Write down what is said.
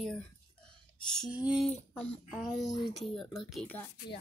Here. See, I'm almost there. Look, you guys. Yeah.